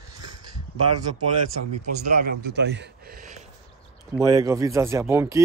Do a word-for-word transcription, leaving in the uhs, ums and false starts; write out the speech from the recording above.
Bardzo polecam i pozdrawiam tutaj mojego widza z Jabłonki.